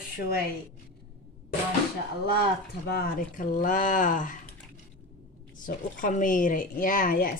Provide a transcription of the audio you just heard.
Shubay, maasha Allah, tabaarak Allah. Soo u khamiiray yaa.